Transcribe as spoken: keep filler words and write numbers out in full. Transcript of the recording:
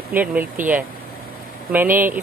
Plate मिलती है। मैंने।